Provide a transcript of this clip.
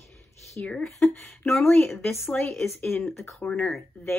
Here. Normally this light is in the corner there.